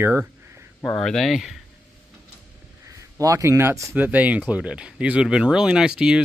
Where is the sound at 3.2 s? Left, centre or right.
Right.